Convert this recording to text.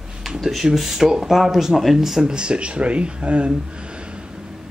That she was stuck. Barbara's not in Simply Stitch 3.